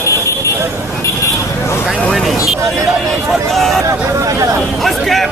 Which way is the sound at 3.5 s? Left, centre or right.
Centre.